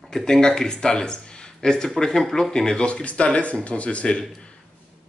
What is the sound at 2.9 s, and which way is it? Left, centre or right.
Speech, left.